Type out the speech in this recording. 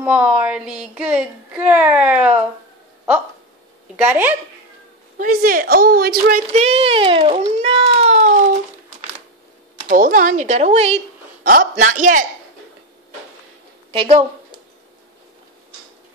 Marley, good girl. Oh, you got it? Where is it? Oh, it's right there. Oh, no. Hold on, you gotta wait. Oh, not yet. Okay, go.